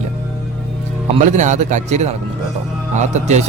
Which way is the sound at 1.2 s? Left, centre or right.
Right.